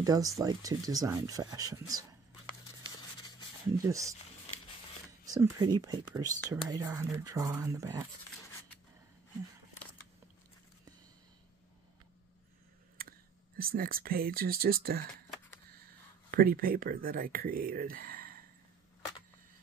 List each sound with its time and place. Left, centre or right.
0.0 s speech: centre
2.8 s a sound: centre
3.7 s speech: centre
5.2 s speech: centre
13.6 s speech: right
16.3 s speech: right